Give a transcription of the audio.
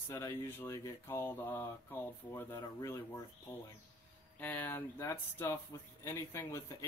That I usually get called for that are really worth pulling. And that's stuff with anything with the